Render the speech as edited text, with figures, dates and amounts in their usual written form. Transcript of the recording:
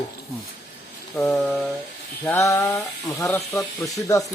ह्या महाराष्ट्रात प्रसिद्ध असलेल्या.